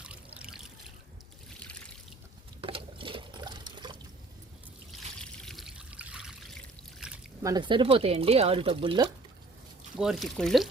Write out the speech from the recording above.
మనకు సరిపోతాయండి 6 టబ్బుల్లో గోరు చిక్కుళ్ళు.